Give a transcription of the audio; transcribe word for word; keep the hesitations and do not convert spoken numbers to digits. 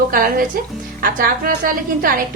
Colour হয়েছে। আচ্ছা, আপনারা চাইলে কিন্তু আরেকটু।